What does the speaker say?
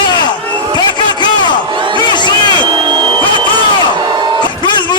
PKK, IŞİD, FETÖ. Biz bu